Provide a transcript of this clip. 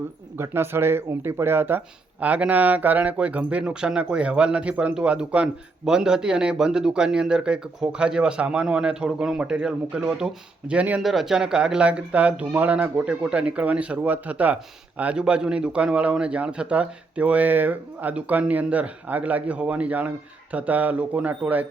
ઘટના સ્થળે ઉમટી પડ્યા હતા. આગના કારણે કોઈ ગંભીર નુકસાનના કોઈ અહેવાલ નથી, પરંતુ આ દુકાન બંધ હતી અને બંધ દુકાનની અંદર કંઈક ખોખા જેવા સામાનો અને થોડું ઘણું મટીરિયલ મૂકેલું હતું, જેની અંદર અચાનક આગ લાગતા ધુમાડાના ગોટે ગોટા નીકળવાની શરૂઆત થતાં આજુબાજુની દુકાનવાળાઓને જાણ થતાં તેઓએ આ દુકાનની અંદર આગ લાગી હોવાની જાણ થતાં લોકોના ટોળા.